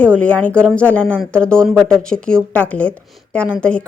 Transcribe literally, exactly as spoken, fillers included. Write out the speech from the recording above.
ठेवली आणि गरम झाल्यानंतर दोन बटरचे क्यूब टाकलेत. त्यानंतर हे.